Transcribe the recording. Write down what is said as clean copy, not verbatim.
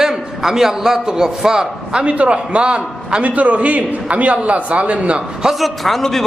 আমি আল্লাহ তো গফফার, আমি তো রহমান, আমি তো রহিম, আমি আল্লাহ জালেম না। হযরত থানবী।